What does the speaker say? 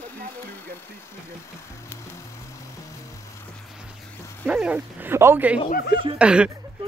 Please flyv igen, please flyv igen. Nej, ja. Okay.